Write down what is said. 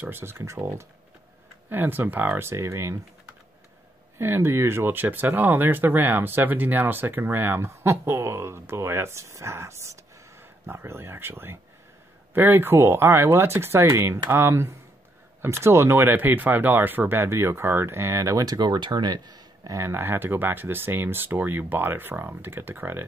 Resources controlled. And some power saving. And the usual chipset. Oh, there's the RAM, 70 nanosecond RAM. Oh boy, that's fast. Not really, actually. Very cool. All right, well, that's exciting. I'm still annoyed I paid $5 for a bad video card, and I went to go return it, and I had to go back to the same store you bought it from to get the credit.